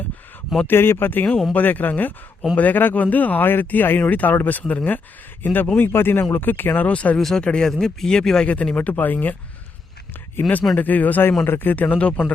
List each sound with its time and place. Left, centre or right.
0.7 s speech: left
6.8 s speech: left
7.2 s speech: centre
8.7 s speech: left
10.4 s speech: left
10.8 s speech: left